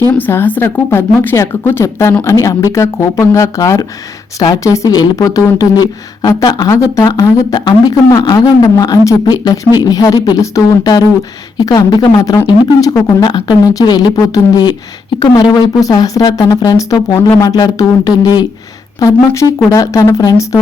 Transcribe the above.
సహస్రకు పద్మాక్షి అక్కకు చెప్తాను అని అంబిక కోపంగా కారు స్టార్ట్ చేసి వెళ్ళిపోతూ ఉంటుంది. అత్త ఆగత్త ఆగత్త, అంబికమ్మ ఆగండమ్మ అని చెప్పి లక్ష్మి విహారీ పిలుస్తూ ఉంటారు. ఇక అంబిక మాత్రం వినిపించుకోకుండా అక్కడి నుంచి వెళ్ళిపోతుంది. ఇక మరోవైపు సహస్ర తన ఫ్రెండ్స్తో ఫోన్లో మాట్లాడుతూ ఉంటుంది. పద్మాక్షి కూడా తన ఫ్రెండ్స్తో.